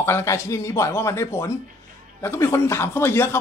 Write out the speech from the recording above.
อกกำลังกายชนิดนี้บ่อยว่ามันได้ผล แล้วก็มีคนถามเข้ามาเยอะครับ